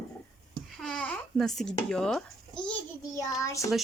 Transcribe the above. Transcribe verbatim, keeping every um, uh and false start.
Ha? Nasıl gidiyor? İyi gidiyor. Sıla.